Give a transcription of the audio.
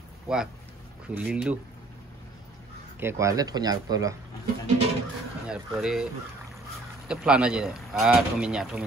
ပှၤခုၣ်လံလူ ကဲကွၢ်လၢထိၣ်ညၣ်တပၢလီၤ, ညၣ်တပၢ တဖျါနီၤက့ၤ, ထိၣ်မ့ၢ်ညၣ် ထိၣ်မ့ၢ်